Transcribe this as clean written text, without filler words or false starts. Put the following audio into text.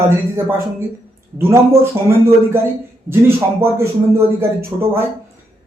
রাজনীতিতে প্রাসঙ্গিক। 2 নম্বর সৌমেন্দু অধিকারী, যিনি সম্পর্কে শুভেন্দু অধিকারীর ছোট ভাই।